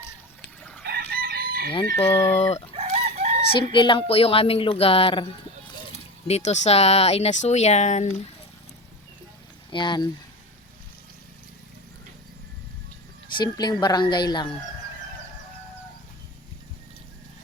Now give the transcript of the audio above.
Ayan po. Simple lang po yung aming lugar dito sa Inasuyan. Ayan. Simpleng barangay lang.